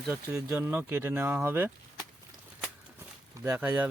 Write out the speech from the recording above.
চচ্চড়ির জন্য কেটে নেওয়া হবে, দেখা যাবে।